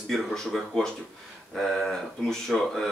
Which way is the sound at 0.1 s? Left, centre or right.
Centre.